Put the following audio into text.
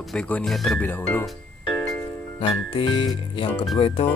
begonia terlebih dahulu. Nanti yang kedua itu